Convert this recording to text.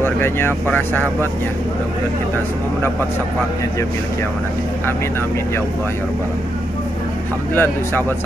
Keluarganya, para sahabatnya. Mudah-mudahan kita semua mendapat syafaatnya di yaumil kiamat nanti. Amin amin ya Allah ya rabbal alamin. Alhamdulillah untuk sahabat.